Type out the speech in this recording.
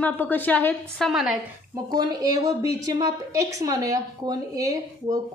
माप कशी आहेत? समान आहेत. मग कोन ए व बीचे माप एक्स मानूया. कोन ए व